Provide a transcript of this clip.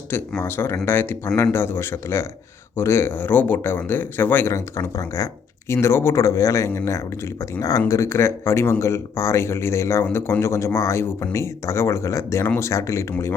மாதம் 2012வது வருஷத்தில் ஒரு ரோபோட்டை வந்து செவ்வாய் கிரகத்துக்கு அனுப்புகிறாங்க. இந்த ரோபோட்டோட வேலை என்ன அப்படின்னு சொல்லி பார்த்தீங்கன்னா, அங்கே இருக்கிற படிமங்கள், பாறைகள் இதையெல்லாம் வந்து கொஞ்சம் கொஞ்சமாக ஆய்வு பண்ணி தகவல்களை தினமும் சேட்டலைட் மூலிமா.